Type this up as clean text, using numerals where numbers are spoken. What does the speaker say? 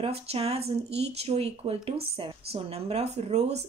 Number of chairs in each row equal to 7. So number of rows